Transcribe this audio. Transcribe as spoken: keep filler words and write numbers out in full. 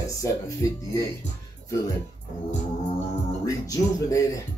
At seven fifty-eight, feeling rejuvenated.